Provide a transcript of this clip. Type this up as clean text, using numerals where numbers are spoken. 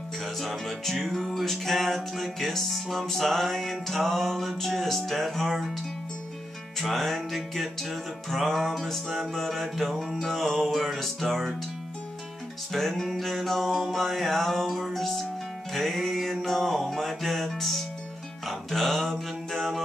'Cause I'm a Jewish, Catholic, Islam, Scientologist at heart. Trying to get to the promised land, but I don't know where to start. Spending all my hours, paying all my debts. I'm doubling down.